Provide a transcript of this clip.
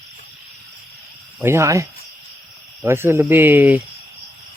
Banyak eh. Rasa lebih.